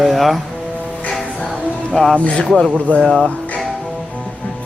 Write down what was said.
Ya. Aa, müzik var burada ya.